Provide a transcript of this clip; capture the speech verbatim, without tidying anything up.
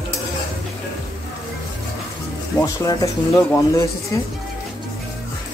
মশলার একটা সুন্দর গন্ধ এসেছে।